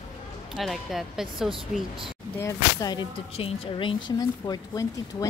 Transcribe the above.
I like that, but it's so sweet. They have decided to change arrangement for 2020.